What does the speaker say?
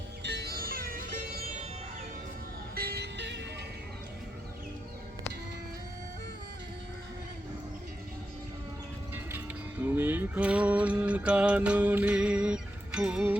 তুমি কোন কাননে।